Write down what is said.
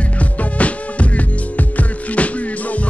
Don't f with me, can't you see? No.